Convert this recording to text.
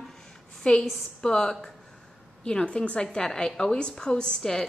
Facebook, you know, things like that. I always post it.